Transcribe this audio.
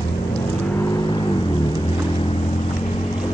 (no speech)